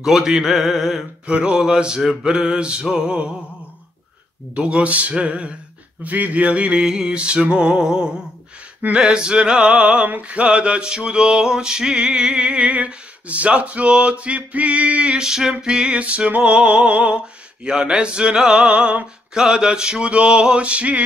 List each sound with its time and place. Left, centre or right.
0.0 s a sound: centre
1.4 s music: centre
4.6 s male singing: right
6.8 s music: centre
8.9 s male singing: centre
10.0 s male singing: right
15.1 s music: centre
15.6 s male singing: centre
17.6 s music: centre
18.7 s a sound: right
19.4 s male singing: centre